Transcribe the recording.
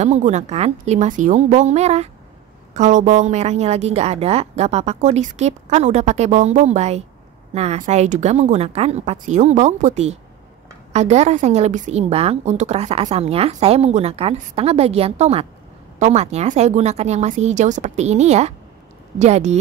Menggunakan 5 siung bawang merah. Kalau bawang merahnya lagi nggak ada, nggak apa-apa kok di skip, kan udah pakai bawang bombay. Nah, saya juga menggunakan 4 siung bawang putih. Agar rasanya lebih seimbang, untuk rasa asamnya saya menggunakan setengah bagian tomat. Tomatnya saya gunakan yang masih hijau seperti ini ya. Jadi